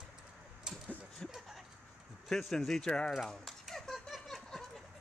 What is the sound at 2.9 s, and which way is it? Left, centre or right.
Speech, centre.